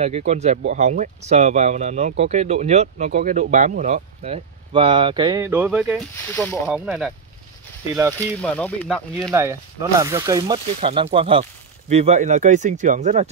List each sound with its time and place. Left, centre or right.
0.0 s speech: right; by 6.0 s centre
6.3 s speech: centre
8.4 s speech: centre
9.3 s speech: centre